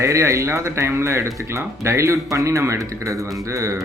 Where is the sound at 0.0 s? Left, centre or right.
Right.